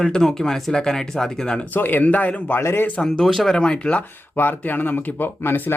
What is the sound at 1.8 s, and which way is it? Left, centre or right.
Speech, left.